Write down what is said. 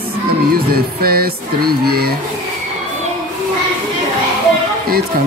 Let me use the first 3 here. 8 can